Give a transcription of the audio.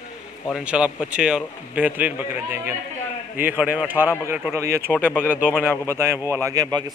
और इंशाल्लाह आपको अच्छे और बेहतरीन बकरे देंगे। ये खड़े हैं 18 बकरे टोटल। ये छोटे बकरे दो मैंने आपको बताए वो अलग हैं, बाकी।